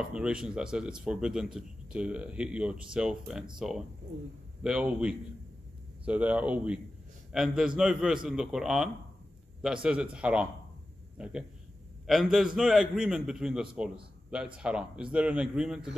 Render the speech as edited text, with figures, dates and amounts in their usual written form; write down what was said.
Narrations that says it's forbidden to hit yourself and so on. They're all weak. So they are all weak. And there's no verse in the Quran that says it's haram. Okay? And there's no agreement between the scholars that it's haram. Is there an agreement today?